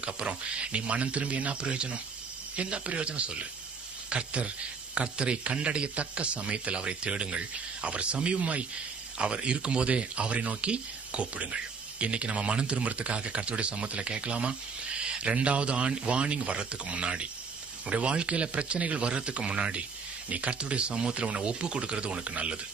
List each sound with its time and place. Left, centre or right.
0.0 s speech: right
9.2 s speech: right
22.2 s speech: right